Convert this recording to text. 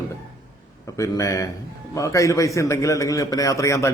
പിന്നെ കയ്യിൽ പൈസ ഉണ്ടെങ്കിൽ അല്ലെങ്കിൽ പിന്നെ യാത്ര ചെയ്യാൻ.